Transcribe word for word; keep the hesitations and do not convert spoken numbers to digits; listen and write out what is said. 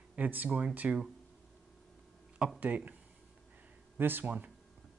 It's going to update this one.